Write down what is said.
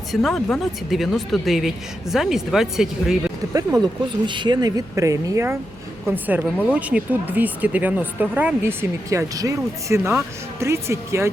Ціна 12,99 замість 20 гривень. Тепер молоко згущене від Премія. Консерви молочні. Тут 290 грам, 8,5 жиру, ціна 35.